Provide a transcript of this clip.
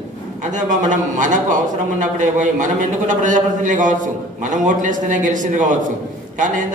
అంతే మనకు అవసరం ఉన్నప్పుడే పోయి మనం ఎన్నుకున్న ప్రజాప్రతినిధులే కావచ్చు, మనం ఓట్లేస్తేనే గెలిచింది కావచ్చు, కానీ.